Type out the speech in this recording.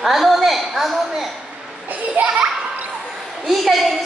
あのね、いい加減に。